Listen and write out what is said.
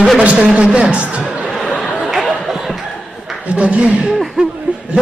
Вибачте, не той текст. І тоді.